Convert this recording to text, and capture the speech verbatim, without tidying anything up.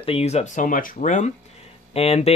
They use up so much room, and they